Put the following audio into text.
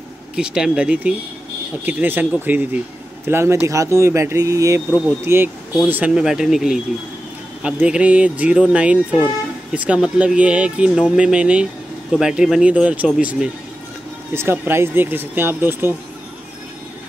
किस टाइम डली थी और कितने सन को ख़रीदी थी। फ़िलहाल मैं दिखाता हूँ ये बैटरी की ये प्रूफ होती है कौन सन में बैटरी निकली थी। आप देख रहे हैं ये 094, इसका मतलब ये है कि 9वें महीने को बैटरी बनी है 2024 में। इसका प्राइस देख सकते हैं आप दोस्तों।